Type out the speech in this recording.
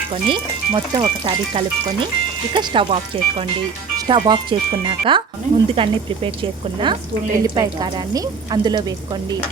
మొత్తం ఒకసారి కలుపుకొని ఇక స్టవ్ ఆఫ్ చేసుకోండి. స్టవ్ ఆఫ్ చేసుకున్నాక ముందుగానే ప్రిపేర్ చేసుకున్న వెల్లిపాయ కారాన్ని అందులో వేసుకోండి.